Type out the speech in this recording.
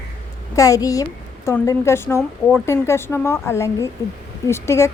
കരിയും തൊണ്ടിൻ കഷ്ണവും ഓട്ടിൻ കഷ്ണമോ അല്ലെങ്കിൽ ഇഷ്ടിക.